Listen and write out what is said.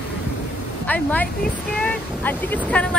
I might be scared. I think it's kind of